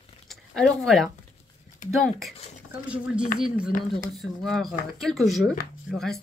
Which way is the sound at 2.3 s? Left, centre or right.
Left.